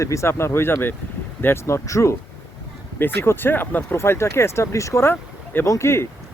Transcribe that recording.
Visa আপনার হয়ে যাবে। That's not true. Basic হচ্ছে আপনার প্রোফাইলটাকে এস্টাবলিশ করা এবং কি।